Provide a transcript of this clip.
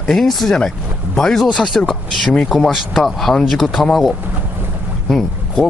演出じゃない、倍増させてるか。染み込ました半熟卵。うん、これ。